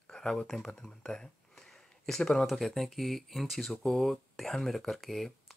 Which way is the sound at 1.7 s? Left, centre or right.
Centre.